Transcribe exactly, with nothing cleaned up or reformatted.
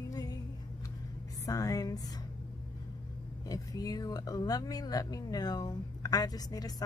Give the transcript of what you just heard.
Signs. If you love me, let me know. I just need a sign.